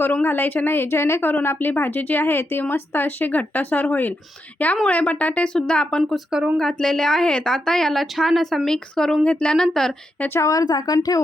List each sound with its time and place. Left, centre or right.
0.0 s speech: left
1.3 s a woman's voice: left; by 9.9 s centre
10.5 s speech: left